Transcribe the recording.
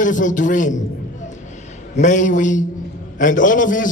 Beautiful dream. May we and all of